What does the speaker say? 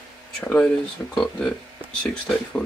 Track loaders, I've got the 634.